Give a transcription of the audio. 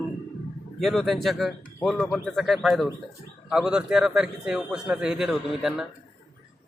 गेलो त्यांच्याकडे, बोललो, पण त्याचा काही फायदा होत नाही. अगोदर 13 तारखेचं हे उपोषणाचं हे दिलं होतं मी त्यांना.